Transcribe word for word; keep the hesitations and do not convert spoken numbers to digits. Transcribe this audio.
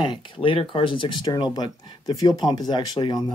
Later cars, it's external, but the fuel pump is actually on the